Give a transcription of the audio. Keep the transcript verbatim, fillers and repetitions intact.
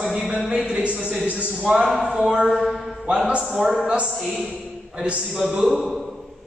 A given matrix, let's say this is one, four, one plus four plus eight, and is equal to